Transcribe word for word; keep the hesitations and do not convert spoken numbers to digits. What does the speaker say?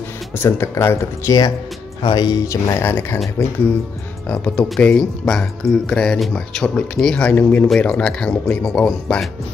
ម៉ាស៊ីនទឹកក្តៅទឹកត្រជាក់។ ហើយចំណែកឯនៅខាងនេះវិញគឺបន្ទប់គេង បាទ គឺគ្រែនេះមួយឈុតដូចគ្នា ហើយនឹងមានវេរ៉ង់ដាខាងមុខនេះបងប្អូន បាទ។